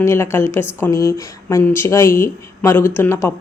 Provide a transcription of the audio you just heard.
ఇలా కలిపేసుకొని మంచిగా ఈ మరుగుతున్న పప్పు.